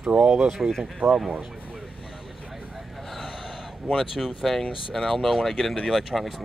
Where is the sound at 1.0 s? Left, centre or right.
Centre.